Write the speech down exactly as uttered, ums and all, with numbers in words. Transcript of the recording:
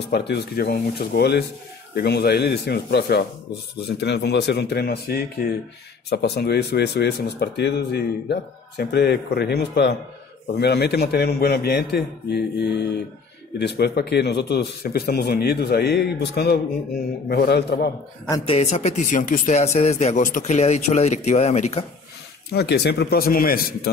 Los partidos que llevamos muchos goles, llegamos a él y decimos: "Profe, ó, los, los entrenos, vamos a hacer un treino así, que está pasando eso, eso, eso en los partidos", y ya, siempre corregimos para, primeramente, mantener un buen ambiente y, y, y después para que nosotros siempre estamos unidos ahí y buscando un, un, mejorar el trabajo. Ante esa petición que usted hace desde agosto, ¿qué le ha dicho la directiva de América? Ah, que siempre el próximo mes. Entonces,